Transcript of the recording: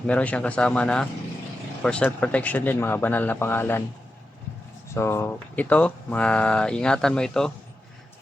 Meron siyang kasama na for self-protection din, mga banal na pangalan. So, ito, mga ingatan mo ito.